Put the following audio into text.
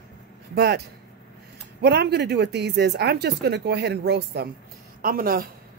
But what I'm going to do with these is I'm just going to go ahead and roast them. I'm going to